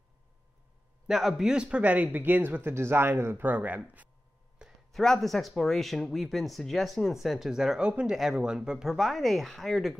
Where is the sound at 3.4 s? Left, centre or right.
Right.